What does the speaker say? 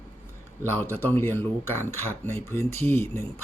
เราจะต้องเรียนรู้การขัดในพื้นที่